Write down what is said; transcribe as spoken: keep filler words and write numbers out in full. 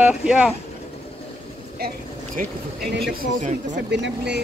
Ja. Echt. Zeker voor En in de pauze moeten ze binnen blijven.